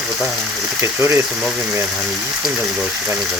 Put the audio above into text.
보다 이렇게 조리해서 먹으면 한 20분 정도 시간이 걸려요.